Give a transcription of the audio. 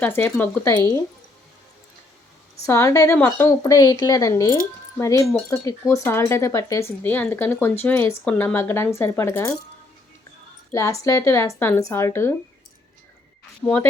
కాసేపు మగ్గుతాయి. సాల్ట్ అయితే మొత్తం ఇప్పుడే వేయట్లేదండి, మరి ముక్కకి ఎక్కువ సాల్ట్ అయితే పట్టేసిద్ది, అందుకని కొంచెం వేసుకున్నా మగ్గడానికి సరిపడగా. లాస్ట్లో అయితే వేస్తాను సాల్ట్. మూత.